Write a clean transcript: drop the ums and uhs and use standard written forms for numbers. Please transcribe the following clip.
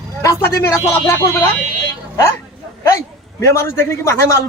রাস্তা দিয়ে মেয়েরা চলাফেরা করবে না? হ্যাঁ, এই মেয়ে মানুষ দেখলে কি মাথায় মাল?